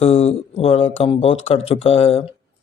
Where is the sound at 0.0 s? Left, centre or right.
Left.